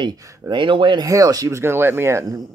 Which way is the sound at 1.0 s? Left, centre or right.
Right.